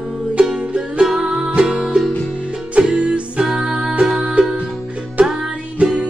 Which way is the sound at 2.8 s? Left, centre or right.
Centre.